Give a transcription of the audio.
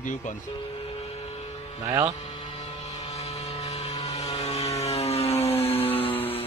油管来哦。